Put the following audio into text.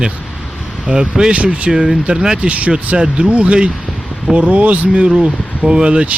Пишуть в інтернеті, що це другий по розміру, по величині.